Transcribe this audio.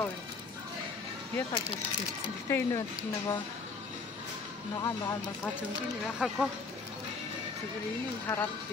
Би гол ирсэн. Гэхдээ энэ бол нөгөө ногоон ногоон болгож өнгөний байгаагүй. Зүгээр энийг хараад.